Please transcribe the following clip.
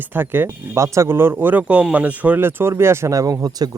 থাকে বাচ্চাগুলোর ওইরকম মানে শরীরে চর্বি আসে না এবং হচ্ছে।